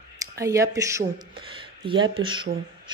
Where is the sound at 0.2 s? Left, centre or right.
Centre.